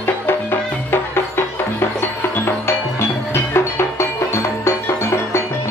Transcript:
(no speech)